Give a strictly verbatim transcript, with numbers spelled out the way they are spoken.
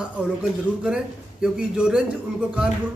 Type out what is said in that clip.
अवलोकन जरूर करें, क्योंकि जो रेंज उनको कानपुर।